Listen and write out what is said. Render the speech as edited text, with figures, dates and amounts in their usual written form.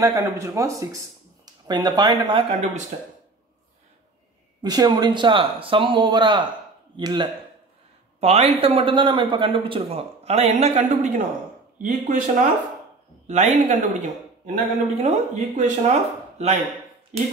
என்ன கண்டுபிடிச்சிருக்கோம்? 6. இப்போ இந்த பாயிண்ட்டை நான் கண்டுபிடிச்சிட்டேன். விஷயம் முடிஞ்சா? சம் ஓவரா? இல்லை. பாயிண்ட்டை மட்டும்தான் நம்ம இப்போ கண்டுபிடிச்சிருக்கோம். ஆனால் என்ன கண்டுபிடிக்கணும்? Equation of line கண்டுபிடிக்கணும். என்ன கண்டுபிடிக்கணும்? Equation of line.